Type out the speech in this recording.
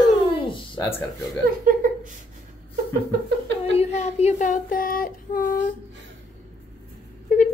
That's gotta feel good. Are you happy about that, huh? You're gonna